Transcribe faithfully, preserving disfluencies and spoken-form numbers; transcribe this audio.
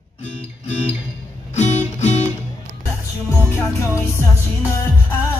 주목하고 있었지 널.